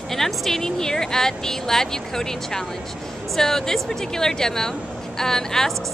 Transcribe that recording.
And I'm standing here at the LabVIEW Coding Challenge. So this particular demo asks